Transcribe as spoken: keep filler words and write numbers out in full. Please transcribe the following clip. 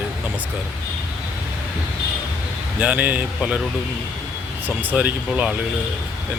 നമസ്കാരം. ഞാൻ പലരോടും സംസാരിക്കുമ്പോൾ ആളുകൾ.